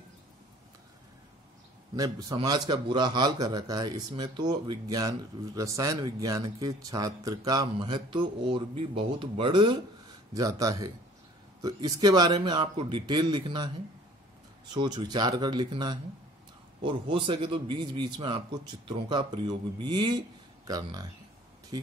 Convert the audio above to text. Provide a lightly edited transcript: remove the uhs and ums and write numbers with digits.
ने समाज का बुरा हाल कर रखा है, इसमें तो विज्ञान, रसायन विज्ञान के छात्र का महत्व और भी बहुत बढ़ जाता है। तो इसके बारे में आपको डिटेल लिखना है, सोच विचार कर लिखना है और हो सके तो बीच बीच में आपको चित्रों का प्रयोग भी करना है। ठीक।